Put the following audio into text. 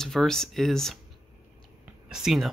Versus Cena.